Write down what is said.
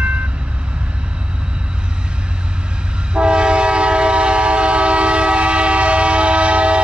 (no speech)